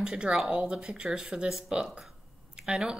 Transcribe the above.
To draw all the pictures for this book. I don't